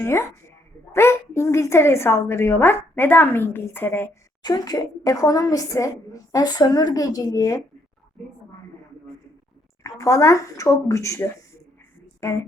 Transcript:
Ve İngiltere'ye saldırıyorlar. Neden mi İngiltere? Çünkü ekonomisi, yani sömürgeciliği falan çok güçlü. Yani.